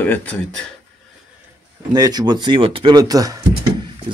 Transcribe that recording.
Eto vidite. Neću ubacivat peleta.